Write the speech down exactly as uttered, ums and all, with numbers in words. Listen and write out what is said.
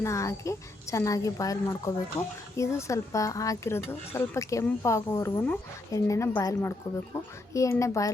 ಹಾಕಿ ಚೆನ್ನಾಗಿ ಬಾಯ್ಲ್ ಮಾಡ್ಕೋಬೇಕು. ಇದು ಸ್ವಲ್ಪ ಹಾಕಿರೋದು ಸ್ವಲ್ಪ ಕೆಂಪಾಗೋವರೆಗೂ ಎಣ್ಣೆನ ಬಾಯ್ಲ್ ಮಾಡ್ಕೋಬೇಕು. ಈ ಎಣ್ಣೆ ಬಾಯ್ಲ್.